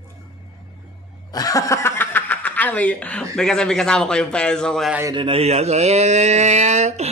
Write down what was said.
May kasama ko yung peso ko, ayun na nahiya siya.